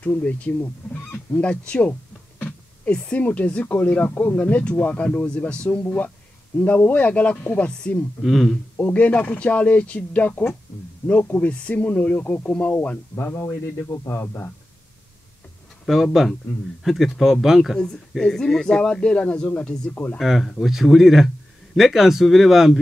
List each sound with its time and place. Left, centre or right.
0.0 s speech: left
1.1 s fowl: left
2.9 s speech: left
8.2 s speech: centre
8.7 s speech: left
14.0 s speech: left
15.8 s speech: centre
17.7 s speech: centre
20.2 s speech: centre